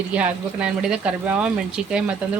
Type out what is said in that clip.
ಜೀರಿಗೆ ಹಾಕ್ಬೇಕು. ನಾನು ಏನು ಮಾಡಿದೆ, ಕರ್ಬೇವು, ಮೆಣ್ಸಿನ್ಕಾಯಿ ಮತ್ತಂದ್ರೆ.